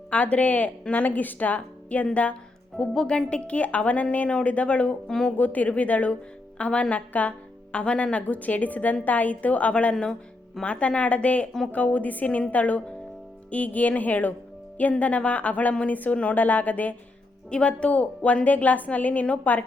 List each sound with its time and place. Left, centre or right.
0.1 s a woman's voice: left
2.7 s a woman's voice: centre
5.0 s a woman's voice: centre
5.4 s a woman's voice: left
6.9 s a woman's voice: left
17.5 s a woman's voice: left